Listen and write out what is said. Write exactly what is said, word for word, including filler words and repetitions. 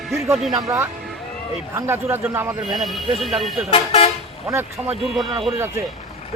দীর্ঘদিন আমরা এই ভাঙ্গাচুরার জন্য আমাদের ভ্যানে প্যাসেঞ্জার উঠতেছে না, অনেক সময় দুর্ঘটনা ঘটে যাচ্ছে।